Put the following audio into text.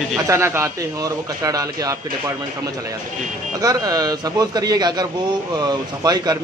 अचानक आते हैं और वो कचरा डाल के आपके डिपार्टमेंट में चले जाते हैं। अगर सपोज करिए कि अगर वो सफाई कर्मी।